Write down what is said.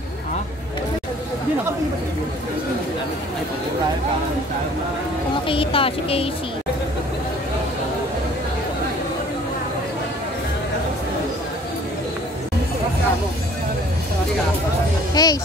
Ha? Hindi na. Kung makita si Casey. Hey!